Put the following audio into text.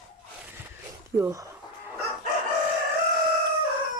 Yok.